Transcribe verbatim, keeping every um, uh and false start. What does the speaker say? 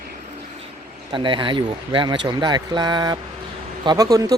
ท่านใดหาอยู่แวะมาชมได้ครับ ขอบพระคุณทุก